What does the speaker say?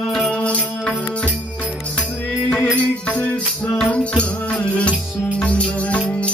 Snigdha Sankara Sundara.